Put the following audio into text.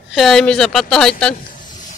Ay, mis zapatos ahí están.